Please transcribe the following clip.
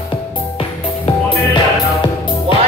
1 minute left.